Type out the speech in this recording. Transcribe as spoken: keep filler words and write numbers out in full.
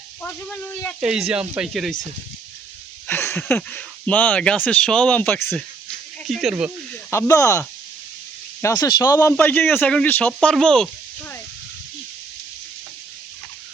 এই যে আম পাইকে রয়েছে। মা, গাছে সব আম পাকছে, কি করবো? আব্বা, গাছে সব আম পাইকে গেছে, এখন কি সব পারবো?